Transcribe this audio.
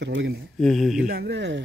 Sir ಒಳಗಡೆ. ಇಲ್ಲ ಅಂದರೆ.